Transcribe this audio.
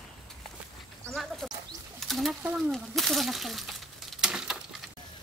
ᱟᱢᱟᱜ ᱫᱚ ᱵᱟᱱᱟᱨ ᱛᱟᱞᱟᱝ ᱢᱮ, ᱵᱷᱟᱹᱜᱤ ᱛᱮ ᱵᱟᱱᱟᱨ ᱛᱟᱞᱟᱝ᱾